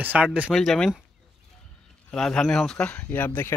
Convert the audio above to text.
60 decimal ज़मीन राजधानी Holmes का, ये आप देखिए।